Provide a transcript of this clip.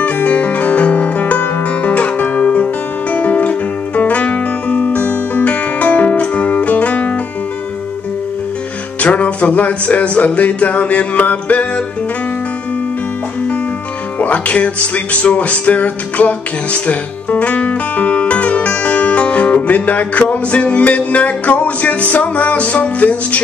Turn off the lights as I lay down in my bed. Well, I can't sleep, so I stare at the clock instead. Well, midnight comes and midnight goes, yet somehow something's changed.